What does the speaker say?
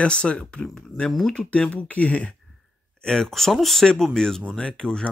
Essa, né, muito tempo que é só no sebo mesmo, né, que eu já